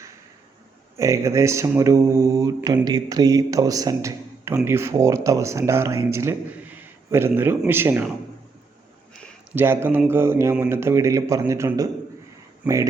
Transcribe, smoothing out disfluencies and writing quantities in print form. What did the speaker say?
ഏകദേശം ഒരു 23,000 24,000 ആ റേഞ്ചിൽ വരുന്നൊരു മെഷീനാണ്. ജാക്ക് നിങ്ങൾക്ക് ഞാൻ മുന്നത്തെ വീഡിയോയിൽ പറഞ്ഞിട്ടുണ്ട്. മെയ്ഡ്.